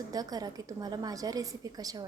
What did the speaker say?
सुद्धा करा की तुम्हाला माझ्या रेसिपी कशा वाटतात.